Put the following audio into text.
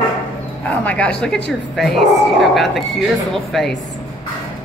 Oh my gosh, look at your face. You have got the cutest little face.